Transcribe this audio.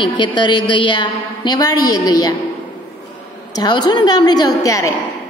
ખેતરે ગયા ને વાડીએ ગયા. જાઓ છો ને ગામડે જાઓ ત્યારે.